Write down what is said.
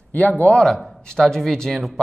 E agora está dividindo